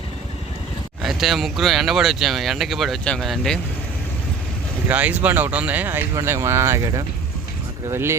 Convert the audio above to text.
అయితే ముగ్గురు ఎండబడి వచ్చాము, ఎండకి పడి వచ్చాము కదండి. ఇక్కడ ఐస్ బండ్ ఒకటి ఉంది, ఐస్ బండ్ దగ్గర మా నాన్న ఆగాడు. అక్కడ వెళ్ళి.